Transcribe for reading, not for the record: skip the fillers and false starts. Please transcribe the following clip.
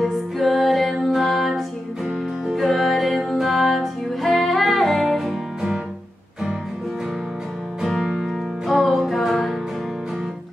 Is good and loves you, good and loves you, hey. Oh God.